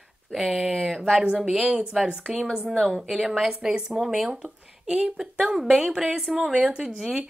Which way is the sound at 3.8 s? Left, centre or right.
Centre.